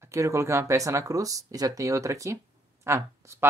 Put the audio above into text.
Aqui eu já coloquei uma peça na cruz e já tem outra aqui. Ah, os